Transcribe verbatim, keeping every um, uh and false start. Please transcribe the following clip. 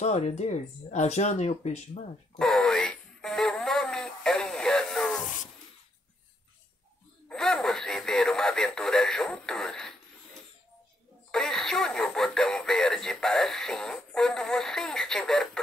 História dele? A Jana e o Peixe Mágico. Oi, meu nome é Iano. Vamos viver uma aventura juntos? Pressione o botão verde para sim quando você estiver.